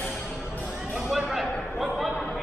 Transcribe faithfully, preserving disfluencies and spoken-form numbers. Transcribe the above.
One point red. One one.